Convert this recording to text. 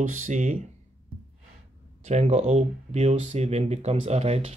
Triangle OBOC then becomes a right